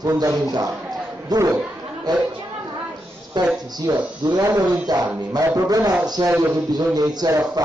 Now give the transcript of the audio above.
Fondamentale. Due, aspetti, signor, dureranno 20 anni, ma il problema serio che bisogna iniziare a fare.